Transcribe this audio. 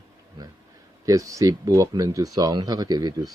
นะ70บวก 1.2 เท่ากับ